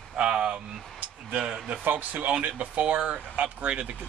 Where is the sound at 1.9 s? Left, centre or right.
Right.